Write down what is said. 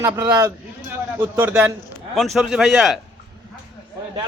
আপনারা উত্তর দেন, কোন সবজি ভাইয়া?